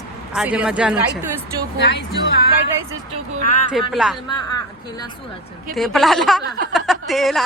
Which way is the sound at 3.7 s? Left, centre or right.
Centre.